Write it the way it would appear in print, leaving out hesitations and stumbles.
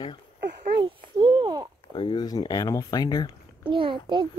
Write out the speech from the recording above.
I see it. Are you using Animal Finder? Yeah, there's.